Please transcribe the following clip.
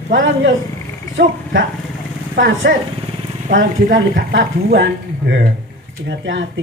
Walam yafsuq gak fasik, walam dinar gak tabuhan. Ya, sing hati-hati.